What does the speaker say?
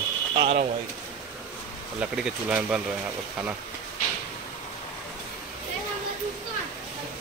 आ रहा हूँ भाई। लकड़ी के चूल्हा में बन रहा है यहाँ पर खाना।